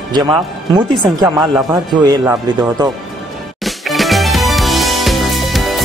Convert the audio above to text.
જેમાં મોટી સંખ્યામાં લાભાર્થીઓએ લાભ લીધો હતો.